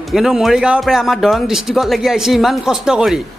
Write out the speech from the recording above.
কিন্তু মৰিগাঁৱৰ পৰাই আমাৰ দৰং ডিষ্ট্ৰিক্টত লাগি আহিছে ইমান কষ্ট কৰি।